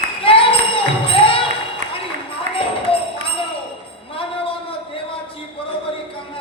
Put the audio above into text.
देव तो देव आणि मानव तो मानव. मानवानं देवाची बरोबरी करणार.